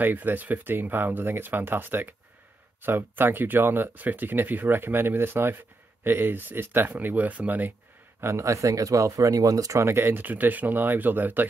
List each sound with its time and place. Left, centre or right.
0.0 s speech: right
8.2 s speech: right
9.8 s speech: right
10.2 s speech: right